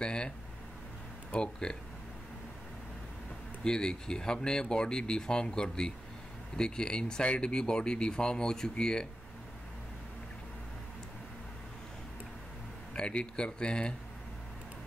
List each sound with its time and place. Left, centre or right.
0.0 s speech: centre
1.3 s speech: centre
3.6 s speech: centre
12.9 s speech: centre